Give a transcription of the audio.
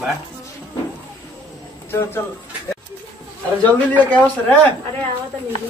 चल चल, अरे जल्दी लिया क्या हो सर? अरे आवा तो नहीं।